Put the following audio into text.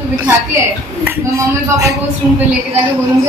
बिठा के मैं मम्मी पापा को उस रूम पे लेके जाके बोलूंगी।